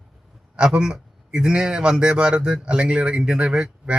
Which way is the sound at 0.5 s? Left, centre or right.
Centre.